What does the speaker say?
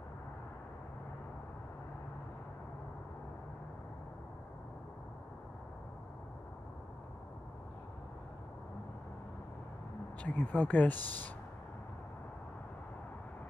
Checking focus.